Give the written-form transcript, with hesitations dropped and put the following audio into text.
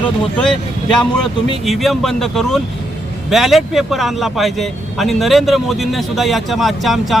विरोध होतोय. त्यामुळं तुम्ही EVM बंद करून बॅलेट पेपर आणला पाहिजे. आणि नरेंद्र मोदींनी सुद्धा याच्या आजच्या आमच्या.